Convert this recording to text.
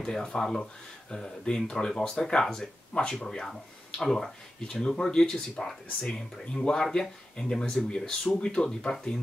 A farlo dentro le vostre case, ma ci proviamo. Allora, il Chen numero 10 si parte sempre in guardia e andiamo a eseguire subito di partenza.